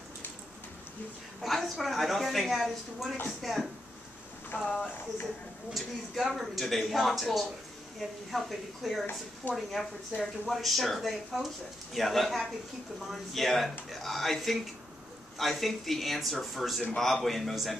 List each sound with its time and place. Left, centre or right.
1.4 s speech: centre
4.5 s speech: left
5.8 s speech: centre